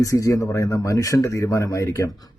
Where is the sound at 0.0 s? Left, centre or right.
Left.